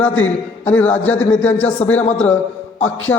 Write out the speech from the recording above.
शहरातील आणि राज्यातील नेत्यांच्या सभेला मात्र अख्ख्या.